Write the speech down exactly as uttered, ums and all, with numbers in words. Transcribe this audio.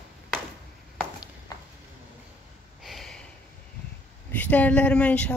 Müştərilərimə inşallah.